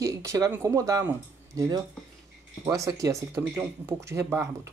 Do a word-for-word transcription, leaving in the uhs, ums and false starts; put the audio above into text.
Que chegava a incomodar, mano. Entendeu? Igual essa aqui, essa aqui também tem um, um pouco de rebarba.